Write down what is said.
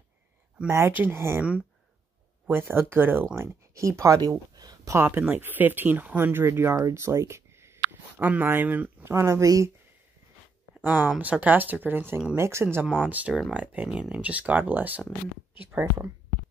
Imagine him with a good O-line. He'd probably be popping like 1,500 yards. Like, I'm not even gonna be sarcastic or anything. Mixon's a monster in my opinion, and just God bless him and just pray for him.